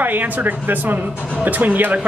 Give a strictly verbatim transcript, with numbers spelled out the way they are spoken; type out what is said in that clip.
I answered this one between the other questions.